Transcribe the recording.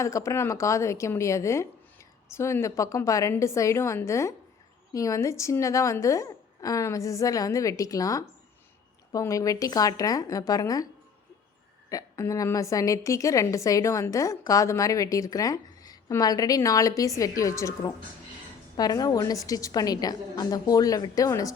அதுக்கப்புறம் நம்ம காது வைக்க முடியாது. ஸோ இந்த பக்கம் ரெண்டு சைடும் வந்து நீங்கள் வந்து சின்னதாக வந்து நம்ம சிசரில் வந்து வெட்டிக்கலாம். இப்போ உங்களுக்கு வெட்டி காட்டுறேன். அதை பாருங்கள், அந்த நம்ம நெத்திக்கு ரெண்டு சைடும் வந்து காது மாதிரி வெட்டியிருக்கிறேன். நம்ம ஆல்ரெடி 4 பீஸ் வெட்டி வச்சுருக்குறோம். பாருங்கள், ஒன்று ஸ்டிச் பண்ணிட்டேன். அந்த ஹோலில் விட்டு ஒன்று.